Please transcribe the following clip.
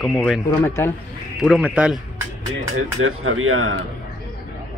¿Cómo ven? Puro metal. Puro metal. Sí, de esos había.